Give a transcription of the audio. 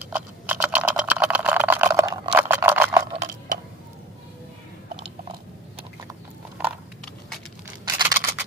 (no speech)